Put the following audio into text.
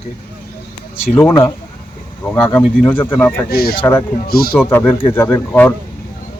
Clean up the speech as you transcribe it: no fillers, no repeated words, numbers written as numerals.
ছিলও না এবং আগামী দিনেও যাতে না থাকে। এছাড়া খুব দ্রুত তাদেরকে, যাদের ঘর